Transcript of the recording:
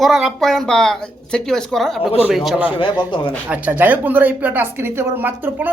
করার আপ্যায়ন বা স্যাক্রিফাইস করার আপনি করবেন ইনশাল্লাহ। অবশ্যই ভাই, বলতে হবে না। আচ্ছা, যাই হোক বন্ধুরা, এই পেয়ারটা আজকে নিতে পারবেন মাত্র 15।